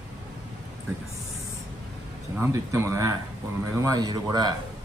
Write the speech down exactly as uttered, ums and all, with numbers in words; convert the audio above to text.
ただきます。じゃあ、なんといってもね、この目の前にいるこれ。